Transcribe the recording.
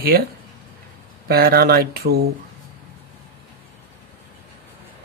Here paranitro.